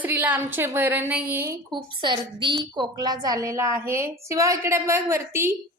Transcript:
श्रीला आमचे बरं नाहीये, खूप सर्दी खोकला झालेला आहे. शिवा, इकडे बघ वरती.